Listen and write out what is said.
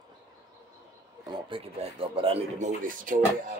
I'm gonna pick it back up, but I need to move this totally out.